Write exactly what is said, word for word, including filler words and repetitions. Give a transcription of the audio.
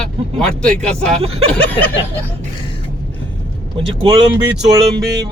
वाटतोय कसा? म्हणजे कोळंबी चोळंबी.